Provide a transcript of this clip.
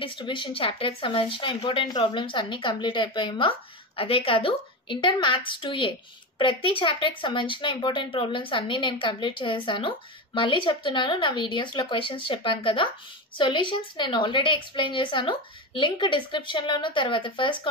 Distribution చాప్టర్కి సంబంధించిన important problems అన్నీ complete అయిపోయామా. అదే కాదు, inter maths 2A ప్రతి చాప్టర్కి సంబంధించిన ఇంపార్టెంట్ ప్రాబ్లమ్స్ అన్నీ నేను కంప్లీట్ చేశాను. మళ్ళీ చెప్తున్నాను, నా వీడియోస్లో క్వశ్చన్స్ చెప్పాను కదా, సొల్యూషన్స్ నేను ఆల్రెడీ ఎక్స్ప్లెయిన్ చేశాను. లింక్ డిస్క్రిప్షన్లోను తర్వాత ఫస్ట్.